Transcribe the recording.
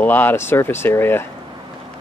A lot of surface area.